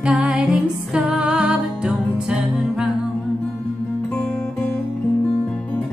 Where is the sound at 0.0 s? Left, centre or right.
Centre.